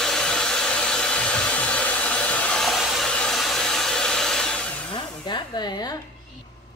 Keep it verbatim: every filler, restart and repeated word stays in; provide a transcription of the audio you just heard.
All right, we got that.